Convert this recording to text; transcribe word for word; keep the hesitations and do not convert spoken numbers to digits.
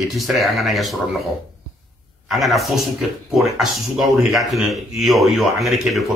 Iti sere angana ya soro noxo angana fosu ke kore asusu ga wori gatine yo yo angana kebe ko.